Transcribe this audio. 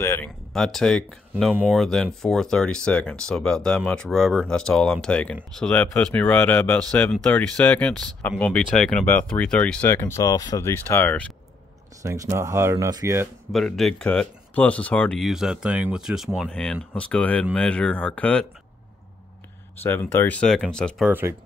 Setting. I take no more than 4 32nds, so about that much rubber, that's all I'm taking. So that puts me right at about 7 32nds. I'm going to be taking about 3 32nds off of these tires. This thing's not hot enough yet, but it did cut. Plus, it's hard to use that thing with just one hand. Let's go ahead and measure our cut. 7 32nds, that's perfect.